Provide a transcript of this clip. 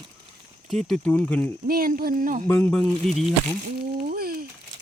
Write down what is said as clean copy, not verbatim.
ที่ตูนๆขึ้น แม่นเพิ่นเนาะ เบิ่งเบิ่งดีๆครับผม โอ้ย